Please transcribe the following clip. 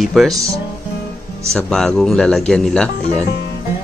Keepers sa bagong lalagyan nila. Ayan.